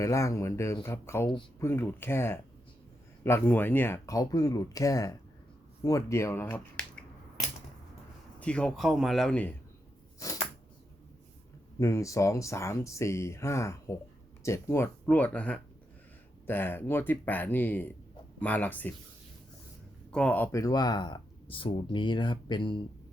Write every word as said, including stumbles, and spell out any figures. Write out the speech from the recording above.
ล่างเหมือนเดิมครับ เขาเพิ่งหลุดแค่ หลักหน่วยเนี่ยเขาเพิ่งหลุดแค่ งวดเดียวนะครับ ที่เขาเข้ามาแล้วนี่ หนึ่งสองสามสี่ห้าหกเจ็ดงวดรวดนะฮะ แต่งวดที่แปดนี่มาหลักสิบ ก็เอาเป็นว่าสูตรนี้นะครับเป็น